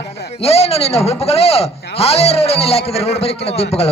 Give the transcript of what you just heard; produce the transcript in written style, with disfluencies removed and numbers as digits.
ಏನು ನಿನ್ನ ಹುಬ್ಬುಗಳು, ಹಾವೇ ರೋಡಿನಲ್ಲಿ ಹಾಕಿದ ರೋಡ್ ಬರಿಕಿನ ದೀಪಗಳು.